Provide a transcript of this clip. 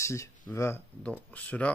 Va dans cela.